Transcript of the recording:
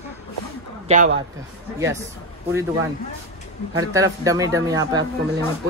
क्या बात है, यस, पूरी दुकान हर तरफ डमी डमी यहाँ पे आपको मिलेंगे।